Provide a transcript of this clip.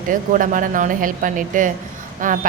கூட மாட நானும் ஹெல்ப் பண்ணிவிட்டு.